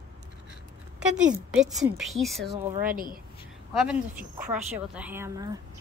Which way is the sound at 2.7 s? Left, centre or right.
Right.